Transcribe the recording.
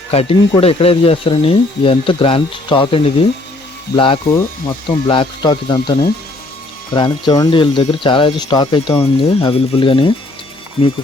Cutting కూడా ఎక్కడైతే చేస్తారని. ఎంత గ్రానైట్ స్టాక్ అండి ఇది. బ్లాక్, మొత్తం బ్లాక్ స్టాక్ ఇదంతానే. గ్రానైట్ చూడండి, వీళ్ళ దగ్గర చాలా అయితే స్టాక్ అయితే ఉంది అవైలబుల్ గాని మీకు.